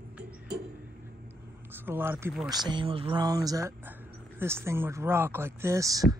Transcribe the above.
So a lot of people were saying was wrong is that this thing would rock like this.